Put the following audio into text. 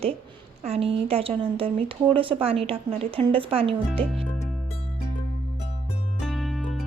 आणि त्याच्यानंतर मी थोडंसं पाणी टाकणार आहे, थंडच पाणी होते.